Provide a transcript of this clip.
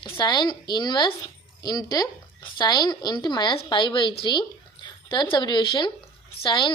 Sine inverse into sine into minus pi by 3. Third subdivision, sine.